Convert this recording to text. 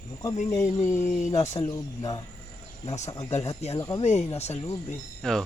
Nung kami ngayon eh, nasa loob na, nasa kagalhatian na kami, nasa loob eh. Oh.